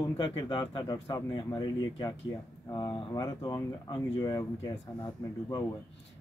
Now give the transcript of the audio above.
उनका किरदार था, डॉक्टर साहब ने हमारे लिए क्या किया, हमारा तो अंग अंग जो है उनके एहसानात में डूबा हुआ है।